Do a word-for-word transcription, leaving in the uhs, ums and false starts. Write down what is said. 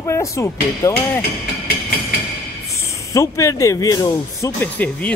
É super, então é super dever ou super serviço.